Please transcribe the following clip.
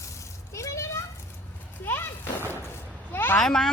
ไปมา